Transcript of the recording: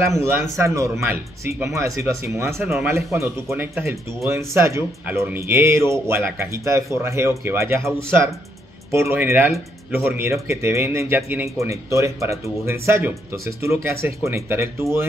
La mudanza normal, ¿sí? Vamos a decirlo así, mudanza normal es cuando tú conectas el tubo de ensayo al hormiguero o a la cajita de forrajeo que vayas a usar. Por lo general, los hormigueros que te venden ya tienen conectores para tubos de ensayo. Entonces tú lo que haces es conectar el tubo de